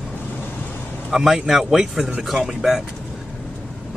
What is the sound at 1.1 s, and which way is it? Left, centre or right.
A man's voice, centre.